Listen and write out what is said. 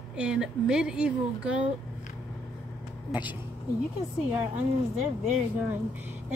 In medieval goat. Action. You can see our onions, they're very growing.